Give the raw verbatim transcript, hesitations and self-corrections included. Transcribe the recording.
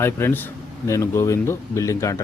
Hi friends, నేను Govindu, building contractor.